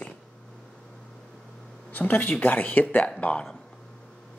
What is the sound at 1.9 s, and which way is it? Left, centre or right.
Speech, left.